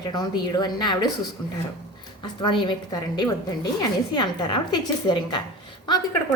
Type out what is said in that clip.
పెట్టడం తీయడం అన్నీ ఆవిడే చూసుకుంటారు. అస్తమానం ఏమి ఎక్కుతారండి వద్దండి అనేసి అంటారు. ఆవిడ తెచ్చేసారు. ఇంకా మాకు ఇక్కడ.